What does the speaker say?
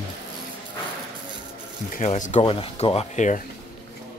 Okay, let's go up here.